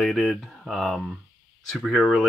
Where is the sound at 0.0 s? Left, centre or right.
Centre.